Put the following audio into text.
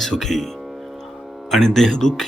सुखी आणि देह दुःखी.